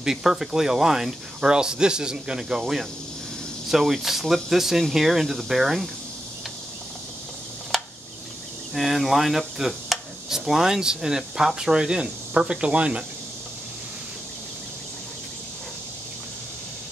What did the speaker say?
Be perfectly aligned, or else this isn't going to go in. So we slip this in here into the bearing and line up the splines, and it pops right in. Perfect alignment.